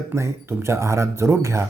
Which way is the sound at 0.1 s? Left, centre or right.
Right.